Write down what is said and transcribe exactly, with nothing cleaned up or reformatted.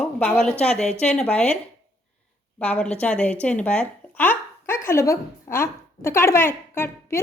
बाबाला चहा द्यायचा आहे ना बाहेर, बाबाला चहा द्यायचा आहे ना बाहेर. आ काय खाल्लं बघ, आ तर काढ बाहेर, काढ.